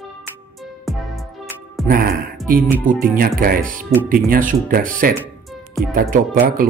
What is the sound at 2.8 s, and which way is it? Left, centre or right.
Speech, right.